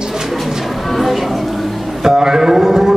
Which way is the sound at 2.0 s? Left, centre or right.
Right.